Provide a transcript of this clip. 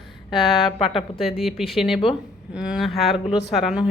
পাটাপুতে দিয়ে পিষে নেব। হাড়গুলো ছাড়ানো।